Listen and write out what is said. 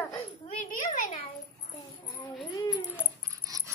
Video बनावे।